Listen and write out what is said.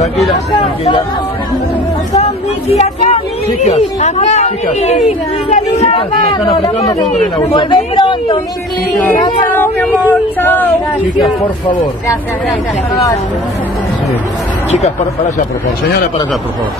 Tranquila, tranquila. Acá, Miki, acá, Miki. Chicas, acá, chicas, Miki. Chicas, me están apretando contra el auto. Volvé pronto, Miki. Chao, mi amor, chao. Chicas, por favor. Gracias, gracias, perdón. Sí. Chicas, para allá, por favor. Señora, para allá, por favor.